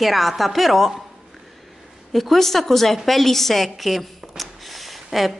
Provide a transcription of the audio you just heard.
Però. E questa cos'è? Pelli secche.